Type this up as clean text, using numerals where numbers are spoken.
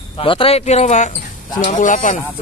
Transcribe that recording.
Baterai piro, Pak? 98.